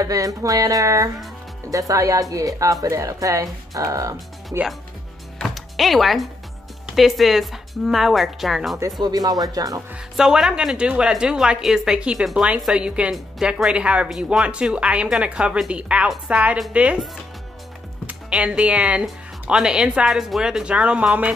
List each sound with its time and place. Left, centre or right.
0.0 s speech: right
5.4 s music: centre
7.0 s speech: centre
9.0 s speech: right
10.1 s a woman's voice: centre
18.4 s speech: centre